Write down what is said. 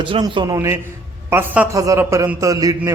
बजरंग सोनवणे 5-7 हजारापर्यंत लीडने.